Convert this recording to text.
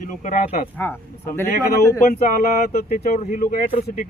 लोक राहतात, समजा एखादा ओपनचा आला तर त्याच्यावर ही लोक ॲट्रॉसिटी.